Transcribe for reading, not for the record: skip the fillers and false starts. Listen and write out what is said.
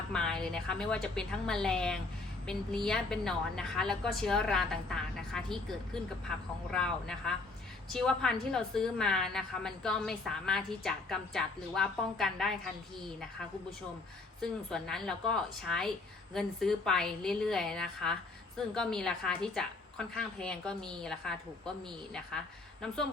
มายเลยนะคะ ไม่ว่าจะเป็นทั้งแมลง เป็นเพลี้ยเป็นหนอนนะคะ แล้วก็เชื้อราต่างๆนะคะ ที่เกิดขึ้นกับผักของเรานะคะ ชีวภัณฑ์ที่เราซื้อมานะคะ มันก็ไม่สามารถที่จะกำจัดหรือว่าป้องกันได้ทันทีนะคะคุณผู้ชม ซึ่งส่วนนั้นเราก็ใช้เงินซื้อไปเรื่อยๆนะคะ ซึ่งก็มีราคาที่จะค่อนข้างแพงก็มีราคาถูกก็มีนะคะ น้ำส้ม